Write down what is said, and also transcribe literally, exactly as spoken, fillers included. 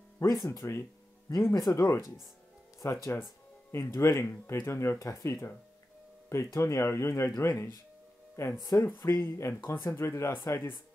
Recently, new methodologies such as indwelling peritoneal catheter, peritoneal urinary drainage, and cell-free and concentrated ascites.